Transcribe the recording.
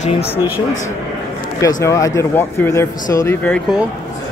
Gene Solutions. You guys know I did a walkthrough of their facility. Very cool.